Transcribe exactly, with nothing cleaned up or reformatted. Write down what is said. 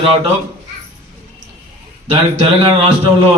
రావటం, దానికి తెలంగాణ రాష్ట్రంలో.